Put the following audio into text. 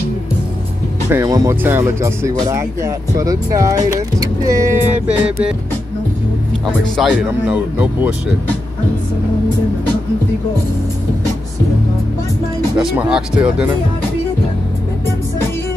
Pan one more time, let y'all see what I got for the night and today, baby. I'm excited. I'm no bullshit. That's my oxtail dinner.